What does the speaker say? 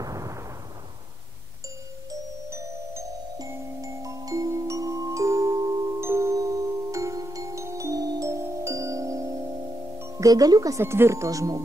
Gaigaliukas atvirto žmogumi.